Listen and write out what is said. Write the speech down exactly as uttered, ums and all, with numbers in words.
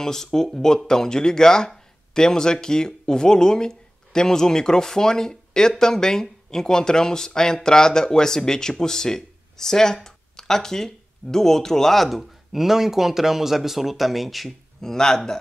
O botão de ligar, temos aqui o volume, temos o microfone e também encontramos a entrada U S B tipo C, certo? Aqui do outro lado não encontramos absolutamente nada.